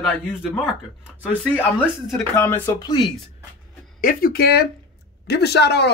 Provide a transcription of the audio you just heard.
I use the marker. So see, I'm listening to the comments, so please, if you can, give a shout out.